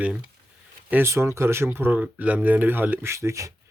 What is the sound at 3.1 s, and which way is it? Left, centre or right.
Speech, right.